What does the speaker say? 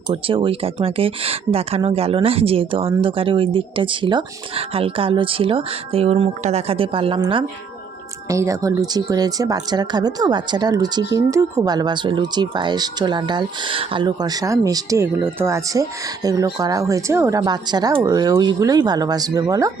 করছে। ওই কাকিমাকে দেখানো গেল না, যেহেতু অন্ধকারে ওই দিকটা ছিল, হালকা আলো ছিল, তাই ওর মুখটা দেখাতে পারলাম না। এই দেখো লুচি করেছে, বাচ্চারা খাবে তো, বাচ্চারা লুচি কিন্তু খুব ভালোবাসবে। লুচি, পায়েস, ছোলা ডাল, আলু কষা, মিষ্টি এগুলো তো আছে, এগুলো করা হয়েছে। ওরা বাচ্চারা ওইগুলোই ভালোবাসবে বলো।